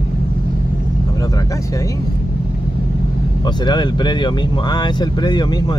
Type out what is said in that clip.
¿Habrá otra calle ahí? ¿O será del predio mismo? Ah, es el predio mismo.